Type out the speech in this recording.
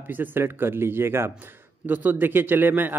इसे सेलेक्ट कर लीजिएगा। दोस्तों देखिए, चलिए मैं।